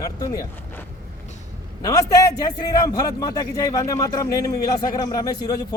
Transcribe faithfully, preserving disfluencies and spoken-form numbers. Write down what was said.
నడుతుంది. నమస్తే, జై శ్రీరామ్, భరత్ మాతాకి జై, వందే మాతరం. నేను మీ విలాసాగరం రమేష్. ఈరోజు.